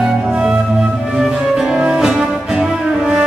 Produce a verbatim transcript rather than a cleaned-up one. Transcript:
(no speech)